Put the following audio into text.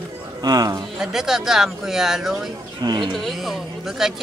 Adë ka gam ku ya looi. Bï ka cï.